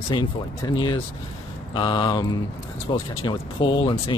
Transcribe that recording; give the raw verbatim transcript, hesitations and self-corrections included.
Seen for like ten years, um, as well as catching up with Paul and seeing